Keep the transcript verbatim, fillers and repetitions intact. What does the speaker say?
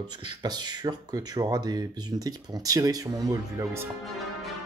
Parce que je suis pas sûr que tu auras des, des unités qui pourront tirer sur mon Maul, vu là où il sera.